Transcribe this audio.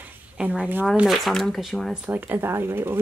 And writing a lot of notes on them because she wanted us to like evaluate what we